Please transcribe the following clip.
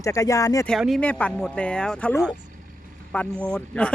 จักรยานเนี่ยแถวนี้แม่ปั่นหมดแล้วทะลุ ปั่นหมด